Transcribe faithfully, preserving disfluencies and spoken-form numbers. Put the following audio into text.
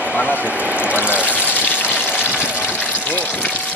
Panas itu, panas. Ini.